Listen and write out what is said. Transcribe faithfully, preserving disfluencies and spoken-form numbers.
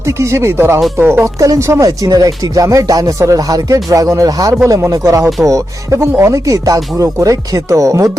হিসেবেই ধরা হতো। তৎকালীন সময়ে চীনের একটি গ্রামে ডাইনোসরের হাড়কে ড্রাগনের হাড় বলে মনে করা হতো এবং অনেকেই তা গুঁড়ো করে খেত। মধ্য।